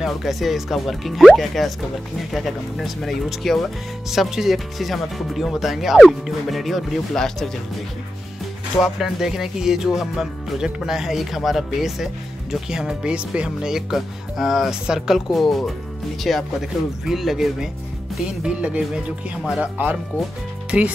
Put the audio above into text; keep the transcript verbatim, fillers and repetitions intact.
और कैसे इसका वर्किंग है, क्या क्या इसका वर्किंग है, क्या क्या कंपोनेंट्स मैंने यूज किया हुआ है, सब चीज़ एक एक चीज़ हम आपको वीडियो में बताएंगे। आप वीडियो में बने रहिए और वीडियो को लास्ट तक जरूर देखिए। तो आप फ्रेंड देख रहे हैं कि ये जो हम प्रोजेक्ट बनाया है, एक हमारा बेस है, जो कि हमें बेस पे हमने एक आ, सर्कल को नीचे आपका देख रहे हो व्हील लगे हुए हैं, तीन व्हील लगे हुए हैं, जो कि हमारा आर्म को थ्री।